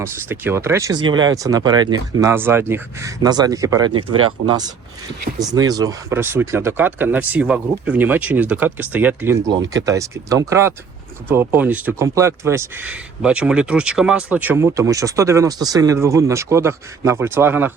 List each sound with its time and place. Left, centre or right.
0.0 s speech: centre
4.1 s speech: right
5.4 s speech: centre